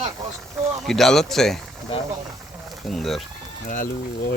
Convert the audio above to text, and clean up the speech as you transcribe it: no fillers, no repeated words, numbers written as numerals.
কি ডাল হচ্ছে? সুন্দর। আলু।